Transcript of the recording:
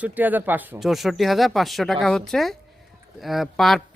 64,500। 64,500 টাকা হচ্ছে পার।